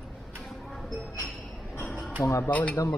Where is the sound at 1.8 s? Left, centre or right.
Centre.